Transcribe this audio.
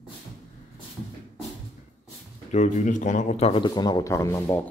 Gördüyünüz qonaq otağıdır. Qonaq otağından balkon.